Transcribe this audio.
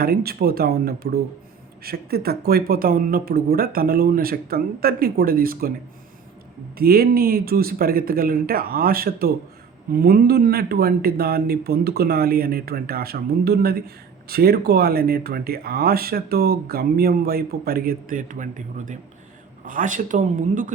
హరించిపోతూ ఉన్నప్పుడు, శక్తి తక్కువైపోతూ ఉన్నప్పుడు కూడా తనలో ఉన్న శక్తి అంతటినీ కూడా తీసుకొని దేన్ని చూసి పరిగెత్తగలరంటే ఆశతో ముందున్నటువంటి దాన్ని పొందుకొనాలి అనేటువంటి ఆశ, ముందున్నది చేరుకోవాలనేటువంటి ఆశతో గమ్యం వైపు పరిగెత్తేటువంటి హృదయం, ఆశతో ముందుకు.